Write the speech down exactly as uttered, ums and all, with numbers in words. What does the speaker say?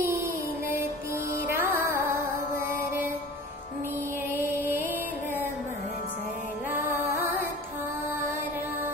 तीरावर मिळेल मजला थारा.